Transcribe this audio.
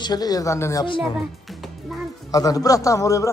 Şöyle yerde annen yapsın onu. Şöyle ben Hadi hadi bırak, tamam oraya bırak.